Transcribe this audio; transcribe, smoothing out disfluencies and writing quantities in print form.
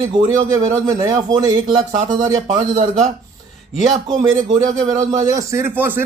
गोरेगांव के वेयरहाउस में नया फोन है 1,07,000 या 5,000 का, ये आपको मेरे गोरेगांव के वेयरहाउस में आ जाएगा सिर्फ और सिर्फ।